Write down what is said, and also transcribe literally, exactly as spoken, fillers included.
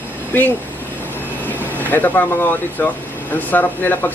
Pink. Ito pa mga otits, oh. Ang sarap nila pag